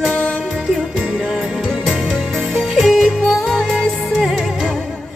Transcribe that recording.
咱著未来，虚幻的世界。